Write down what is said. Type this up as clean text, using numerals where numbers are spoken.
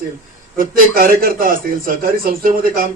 प्रत्येक कार्यकर्ता असेल, सहकारी संस्थेमध्ये काम.